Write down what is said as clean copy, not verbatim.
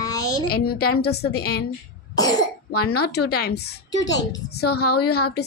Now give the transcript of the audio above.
ఎన్ని times వస్తుంది N? One or two times? Two times. So how you have to